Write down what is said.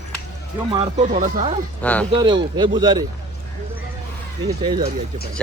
ह्यो मारतो थोडासा. बुजारे हो, हे बुजारे. हे 40,000 याचे पण.